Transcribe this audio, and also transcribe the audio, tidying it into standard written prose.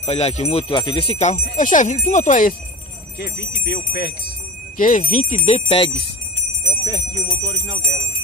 Olha aqui o motor aqui desse carro. Ô, chefe, que motor é esse? Q20B, o Perks. Q20B Pegs. É o Perquinho, o motor original dela.